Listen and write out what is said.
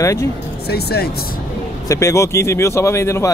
Grande? 600. Você pegou 15 mil só pra vender no varejo.